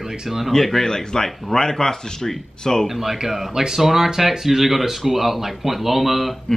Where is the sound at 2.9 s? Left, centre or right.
Centre.